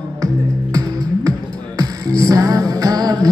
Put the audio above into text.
South of